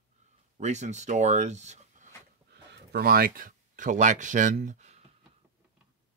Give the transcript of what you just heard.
Recent stores for my collection.